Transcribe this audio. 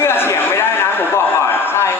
ชื่อเถียงไม่ได้นะ ผมบอกก่อน ใช่